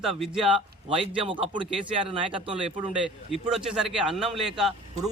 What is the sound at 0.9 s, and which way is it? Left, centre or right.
A man's voice, centre.